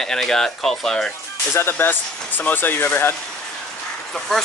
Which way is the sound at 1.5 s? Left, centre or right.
Left.